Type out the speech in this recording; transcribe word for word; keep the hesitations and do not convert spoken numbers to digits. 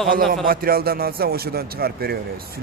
Каалаган материалдан алса, ошодон чыгарып бере беребиз.